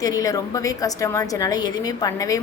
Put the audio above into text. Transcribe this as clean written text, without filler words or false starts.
தெரியல. ரொம்பவே கஷ்டமாக இருந்துச்சு. என்னால் எதுவுமே பண்ணவே.